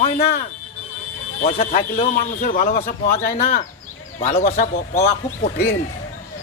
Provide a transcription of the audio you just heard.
হয় না, পয়সা থাকলেও মানুষের ভালোবাসা পাওয়া যায় না, ভালোবাসা পাওয়া খুব কঠিন।